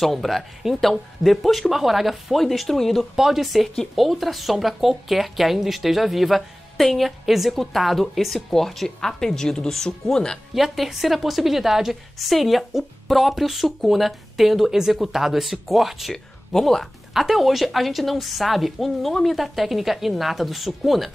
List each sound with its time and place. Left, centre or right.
0.0 s speech: centre
3.2 s a woman's voice: centre
10.5 s speech: centre
16.5 s a woman's voice: centre
17.1 s speech: centre